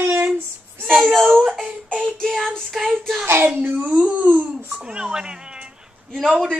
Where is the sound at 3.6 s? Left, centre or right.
Right.